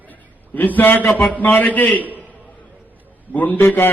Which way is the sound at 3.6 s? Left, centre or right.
Left.